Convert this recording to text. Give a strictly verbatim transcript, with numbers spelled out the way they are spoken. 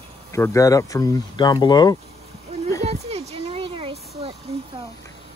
Drug that up from down below. When we got to the generator, I slipped and fell.